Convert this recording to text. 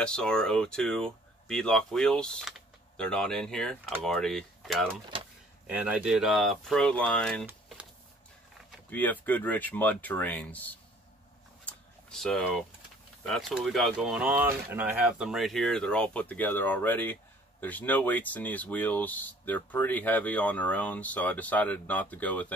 SR02 beadlock wheels. They're not in here. I've already got them. And I did Proline BF Goodrich mud terrains. So that's what we got going on, and I have them right here. They're all put together already. There's no weights in these wheels. They're pretty heavy on their own, so I decided not to go with